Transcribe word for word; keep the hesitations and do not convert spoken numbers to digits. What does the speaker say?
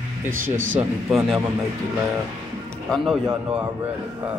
It's just something funny. I'ma make you laugh. I know y'all know I rarely pop.